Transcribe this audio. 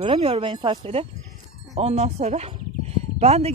Göremiyorum Ensar seni. Ondan sonra ben de.